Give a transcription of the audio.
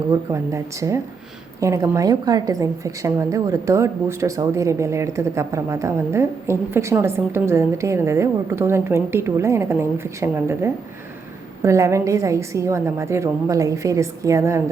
ஊருக்கு வந்தாச்சு. எனக்கு மயோகார்டிஸ் இன்ஃபெக்ஷன் வந்து ஒரு தேர்ட் பூஸ்டர் சவுதி அரேபியாவில் எடுத்ததுக்கு அப்புறமா தான் வந்து இன்ஃபெக்ஷனோட சிம்டம்ஸ் இருந்துகிட்டே இருந்தது. ஒரு 2022 எனக்கு அந்த இன்ஃபெக்ஷன் வந்தது. ஒரு 11 டேஸ் ஐசியூ அந்த மாதிரி ரொம்ப லைஃபே ரிஸ்கியாக தான் இருந்தது.